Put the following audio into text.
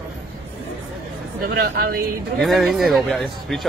Dobro, ali druge Ne, ja se ispričavam.